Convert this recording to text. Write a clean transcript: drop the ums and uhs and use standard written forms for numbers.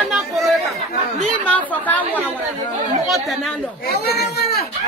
N'i m'a fɔ k'a walawala, mɔgɔ tɛ n'a lɔn.